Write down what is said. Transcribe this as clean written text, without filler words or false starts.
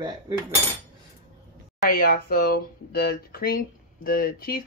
Back. We'll be back. All right, y'all. So the cheese.